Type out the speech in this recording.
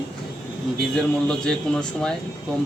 বীজের মূল্য যে কোনো সময় কম।